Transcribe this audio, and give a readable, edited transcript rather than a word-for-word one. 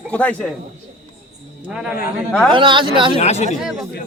কোথায় সে? না, আসেনি, আসেনি। আসেনি।